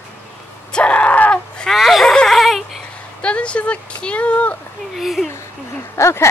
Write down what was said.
Ta-da! Hi! Doesn't she look cute? Okay.